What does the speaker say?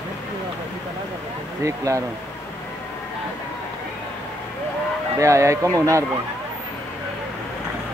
Sí, claro. Vea, ahí hay como un árbol.